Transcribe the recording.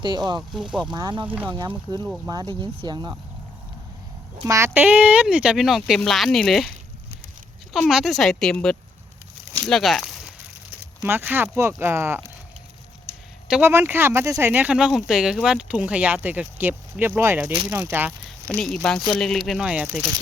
เตยออกลูกออกมาเนาะพี่น้องยามเมื่อคืนลูกออกมาได้ยินเสียงเนาะ หมาเต็มนี่จ้ะพี่น้องเต็มร้านนี่เลย ก็หมาแต่ใส่เต็มเบิด แล้วก็ หมาคาบพวก จักว่ามันคาบมาแต่ใส่เนี่ยคันว่าของเตยก็คือว่าถุงขยะเตยก็เก็บเรียบร้อยแล้วเด้พี่น้องจ๋าวันนี้อีกบางส่วนเล็กๆน้อยๆอะเตยก็